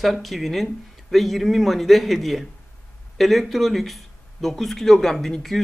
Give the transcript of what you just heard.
Kiwi'nin ve 20 money de hediye. Electrolux 9 kilogram 1200.